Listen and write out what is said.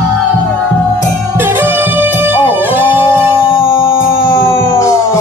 (no speech)